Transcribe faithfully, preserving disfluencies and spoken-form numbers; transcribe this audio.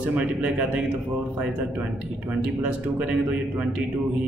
से मल्टीप्लाई कर देंगे तो फोर फाइव था twenty, twenty plus two करेंगे तो ये ट्वेंटी टू ही।